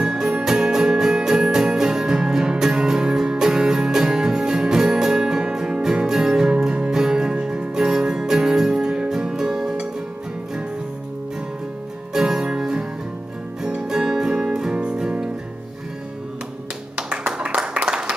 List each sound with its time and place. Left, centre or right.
0.0 s music: right
12.1 s music: centre
13.8 s music: centre
16.9 s tap: right
17.4 s a sound: right